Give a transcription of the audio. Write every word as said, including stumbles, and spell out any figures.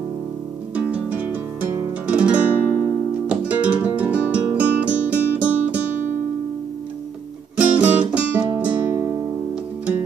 (no speech)